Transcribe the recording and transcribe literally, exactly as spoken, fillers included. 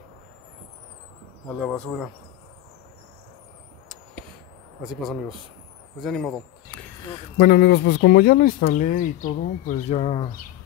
A la basura. Así pasa, amigos. Pues ya ni modo. Bueno, amigos, pues como ya lo instalé y todo, pues ya.